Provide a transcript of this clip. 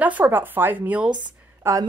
Enough for about 5 meals.